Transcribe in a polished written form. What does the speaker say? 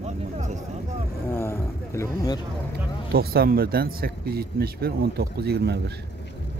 Ha, telefon ver. 91'den 871 19 21.